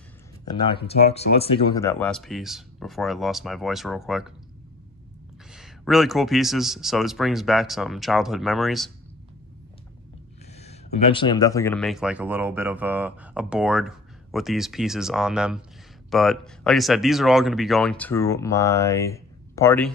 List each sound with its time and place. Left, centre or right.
0.5 s speech: centre
5.5 s speech: centre
10.6 s speech: centre